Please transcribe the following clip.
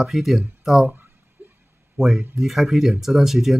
P 点到尾离开 P 点这段期间。